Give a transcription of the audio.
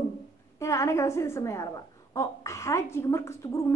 Inaa anigana sida sameeyaa rabaa oo xaajiga markasta guriga.